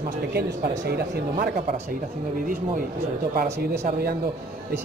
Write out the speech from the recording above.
Más pequeños para seguir haciendo marca, para seguir haciendo oviedismo y sobre todo para seguir desarrollando ese